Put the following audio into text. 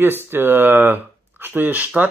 Есть штат.